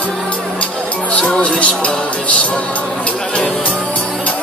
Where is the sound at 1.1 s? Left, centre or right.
Left.